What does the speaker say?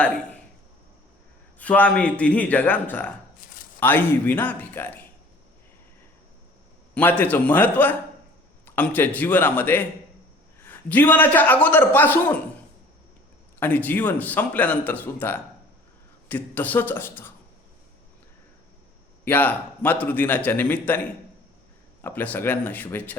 स्वामी तिन्ही जगांचा, आई विना भिकारी. मातेचं महत्त्व आमच्या जीवनामध्ये, जीवनाच्या अगोदरपासून आणि जीवन संपल्यानंतर सुद्धा ते तसंच असतं. या मातृदिनाच्या निमित्ताने आपल्या सगळ्यांना शुभेच्छा.